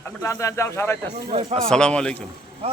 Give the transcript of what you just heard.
আসসালামু আলাইকুম।